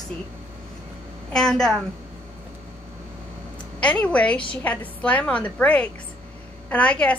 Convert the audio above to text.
Seat. And anyway, she had to slam on the brakes, and I guess